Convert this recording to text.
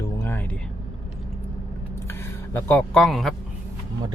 ดูง่ายดี แล้วก็กล้องครับมา